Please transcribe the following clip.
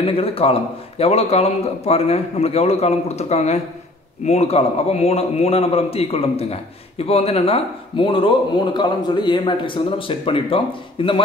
என்னங்கிறது காலம். எவ்வளோ காலம் பாருங்கள், நம்மளுக்கு எவ்வளோ காலம் கொடுத்துருக்காங்க? 3 காலம். அப்போ மூணாம் நம்பர் அமுத்தி ஈக்குவல் அமுத்துங்க. இப்போ வந்து என்னென்னா 3 ரோ 3 காலம்னு சொல்லி ஏ மேட்ரிக்ஸ் வந்து நம்ம செட் பண்ணிட்டோம். இந்த மாதிரி.